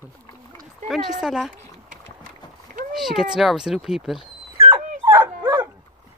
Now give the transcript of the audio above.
Aren't you, Stella? She gets nervous at new people.